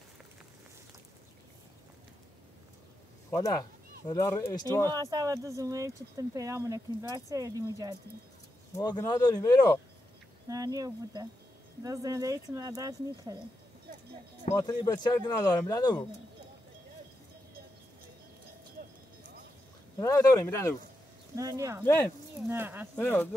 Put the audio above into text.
حالا، حالا اشتباه. ایما اصلا ورد زومه چتن پیامو نکنی، بچه یدی مجدی. ما گناه داریم، بیرو. نه، نیه بوده. ده زنده ایتون اداش نیخره. خاطر ای بچه گناه دارم، بلنده بو. نه، داریم، بلنده بو. نه، نیه. نه. نه، اصلا.